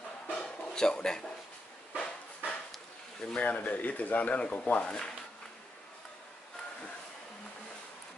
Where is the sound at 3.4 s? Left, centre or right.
Left.